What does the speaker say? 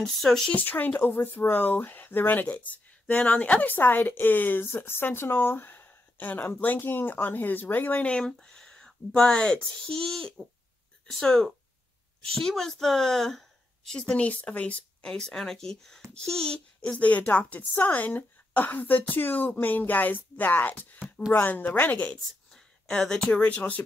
So she's trying to overthrow the Renegades. Then on the other side is Sentinel, and I'm blanking on his regular name, but she's the niece of Ace Anarchy. He is the adopted son of the two main guys that run the Renegades, the two original